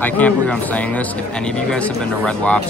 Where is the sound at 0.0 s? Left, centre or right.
Centre.